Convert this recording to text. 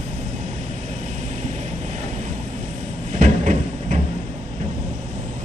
(no speech)